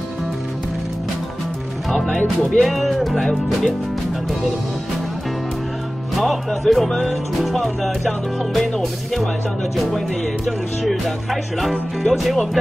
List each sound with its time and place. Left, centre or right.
1.9 s speech: centre
6.1 s speech: centre